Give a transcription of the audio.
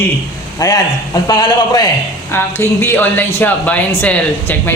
Ayan, ang pangalan mo, pre? King B Online Shop, buy and sell. Check my